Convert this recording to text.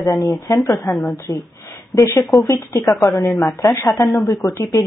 জানিয়েছেন প্রধানমন্ত্রী। দেশে কোভিড টিকাকরণের মাত্রা 97 কোটি পেরিয়ে।